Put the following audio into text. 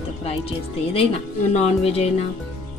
Fry చేస్తే ఏదైనా non veg అయినా.